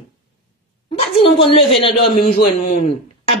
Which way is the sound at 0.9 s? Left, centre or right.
Centre.